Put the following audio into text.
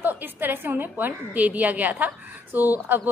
तो इस तरह से उन्हें पॉइंट दे दिया गया था। सो अब।